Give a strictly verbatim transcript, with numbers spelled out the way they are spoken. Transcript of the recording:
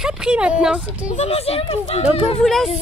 Crêperie maintenant. Donc on vous laisse.